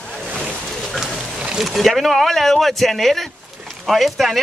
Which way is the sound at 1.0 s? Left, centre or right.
Centre.